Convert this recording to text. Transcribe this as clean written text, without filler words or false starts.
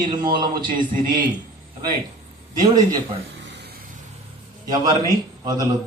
నిర్మూలము చేసిరి. రైట్. దేవుడు ఏం చెప్పాడు? ఎవరిని వదలొద్దు.